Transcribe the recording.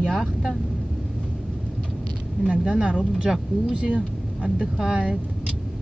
Яхта. Иногда народ в джакузи отдыхает.